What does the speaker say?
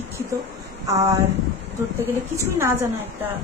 শিক্ষিত আর ধরতে গেলে কিছুই না জানা একটা।